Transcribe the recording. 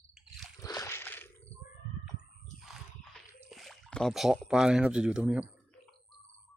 ปลาเพาะปลาอะไรนะครับจะอยู่ตรงนี้ครับ